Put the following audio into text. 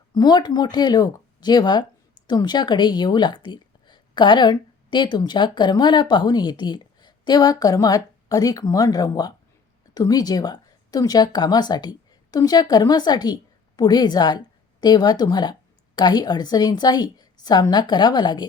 मोठमोठे लोक जेव्हा तुमच्याकडे येऊ लागतील, कारण ते तुमच्या कर्माला पाहून येतील, तेव्हा कर्मात अधिक मन रमवा. तुम्ही जेव्हा तुमच्या कामासाठी, तुमच्या कर्मासाठी पुढे जाल, तेव्हा तुम्हाला काही अडचणींचाही सामना करावा लागेल.